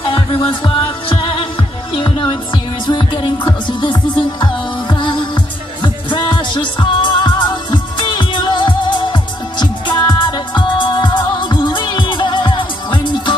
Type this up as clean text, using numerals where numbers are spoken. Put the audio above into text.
Everyone's watching, you know it's serious, we're getting closer, this isn't over. The pressure's on, you feel it, but you got it all, believe it. When you